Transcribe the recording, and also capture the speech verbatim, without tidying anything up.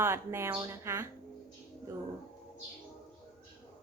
แนวนะคะ ดู